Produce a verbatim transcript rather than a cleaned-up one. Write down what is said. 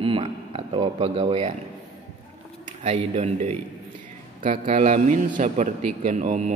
Emak atawa pagawean. Aidon deui kakalamin sapertikeun omong.